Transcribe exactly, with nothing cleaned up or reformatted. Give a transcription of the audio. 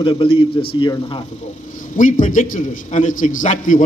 Have believed this a year and a half ago. We predicted it, and it's exactly what.